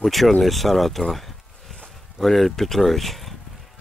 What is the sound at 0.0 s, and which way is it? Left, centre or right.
Speech, centre.